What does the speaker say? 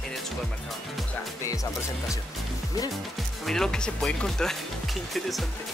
En el supermercado, o sea, de esa presentación. Miren, miren lo que se puede encontrar, qué interesante.